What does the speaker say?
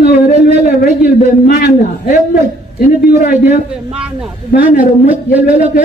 Wërë lueel arajil be maana, ee moc, yen Biöör Ajäŋ be maana, ku maana rɔ moc, ye lueel ke.